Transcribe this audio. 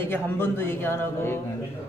얘기 한 번도 얘기 안 하고.